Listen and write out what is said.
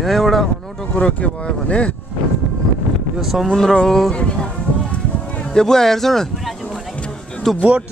यहाँ एउटा अनौठो कुरो के भयो भने यो समुद्र हो। ए बुवा हेर्छ न, त्यो बोट।